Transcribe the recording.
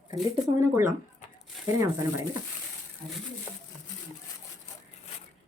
കണ്ടിട്ട് സാധനം കൊള്ളാം. ഞാൻ അവസാനം പറയാം കേട്ടോ.